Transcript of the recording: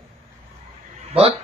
Bak.